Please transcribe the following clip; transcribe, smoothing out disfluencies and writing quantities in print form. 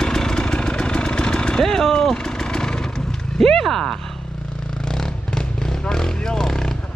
Hey-oh! Yeah! Start with yellow.